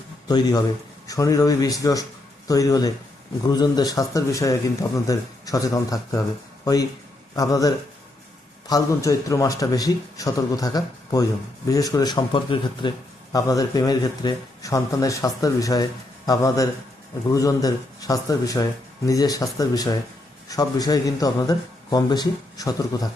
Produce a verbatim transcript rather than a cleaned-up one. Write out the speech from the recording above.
তৈরি হবে। শনি রবি বিষ দোষ তৈরি হলে গুরুজনদের স্বাস্থ্যের বিষয়ে কিন্তু আপনাদের সচেতন থাকতে হবে। ওই আপনাদের ফাল্গুন চৈত্র মাসটা বেশি সতর্ক থাকা প্রয়োজন, বিশেষ করে সম্পর্কের ক্ষেত্রে, আপনাদের প্রেমের ক্ষেত্রে, সন্তানের স্বাস্থ্যের বিষয়ে, আপনাদের গুরুজনদের স্বাস্থ্যের বিষয়ে, নিজের স্বাস্থ্যের বিষয়ে, সব বিষয়ে কিন্তু আপনাদের কম বেশি সতর্ক থাকতে।